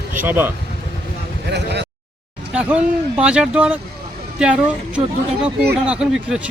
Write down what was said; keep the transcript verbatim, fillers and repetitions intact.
সাবা। এখন বাজার দর তেরো চোদ্দো টাকা, পনেরো টাকা এখন বিক্রি হচ্ছে।